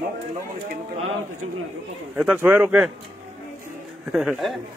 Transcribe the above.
¿Ahí está el suero o qué? ¿Eh?